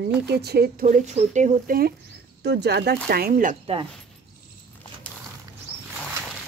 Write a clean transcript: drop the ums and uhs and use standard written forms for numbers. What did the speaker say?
के छेद थोड़े छोटे होते हैं तो ज़्यादा टाइम लगता है।